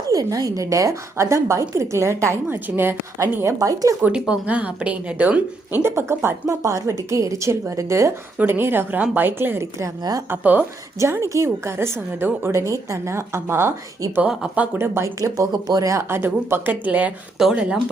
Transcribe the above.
இல்லைன்னா என்னென்ன, அதான் பைக் இருக்குல்ல, டைம் ஆச்சுன்னு அண்ணிய பைக்ல கூட்டி போங்க அப்படின்னதும் இந்த பக்கம் பத்மா பார்வதிக்கு எரிச்சல் வருது. உடனே ரகுராம் பைக்ல இருக்கிறாங்க. அப்போ ஜானகி உட்கார சொன்னதும் உடனே தன்னா அம்மா இப்போ அப்பா கூட பைக்ல போக போற, அதுவும் பக்கத்துல தோளெல்லாம்.